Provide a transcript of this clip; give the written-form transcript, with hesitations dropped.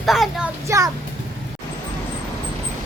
Ben de alacağım.